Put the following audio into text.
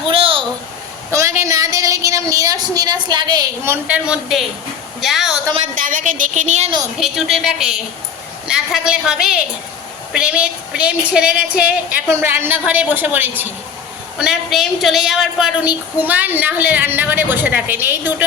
বুড়ো, তোমাকে না দেখলে কিরম নিরাশ নিরাশ লাগে মনটার মধ্যে। যাও তোমার দাদাকে ডেকে নিয়ে আনো, ভেচুটেটাকে। না থাকলে হবে? প্রেম ছেড়ে গেছে, এখন রান্নাঘরে বসে পড়েছি। ওনার প্রেম চলে যাওয়ার পর উনি ঘুমান, না হলে রান্নাঘরে বসে থাকেন। এই দুটো।